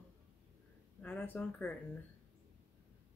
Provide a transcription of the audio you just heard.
Now that's on curtain.